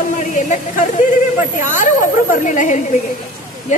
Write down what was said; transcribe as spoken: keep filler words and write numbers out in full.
ಮಾಡಿ ಎಲ್ಲ ಕರ್ದಿದೀವಿ, ಬಟ್ ಯಾರು ಒಬ್ರು ಬರಲಿಲ್ಲ ಹೆಲ್ಪಿಗೆ.